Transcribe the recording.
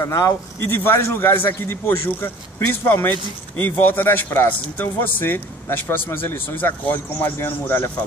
E de vários lugares aqui de Ipojuca, principalmente em volta das praças. Então você, nas próximas eleições, acorde, como Adriano Muralha falou.